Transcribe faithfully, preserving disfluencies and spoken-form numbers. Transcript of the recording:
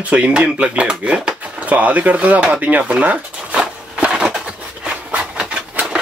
So Indian பிளக்லேயே இருக்குது. So அதுக்கு அடுத்ததாக பார்த்தீங்க அப்படின்னா.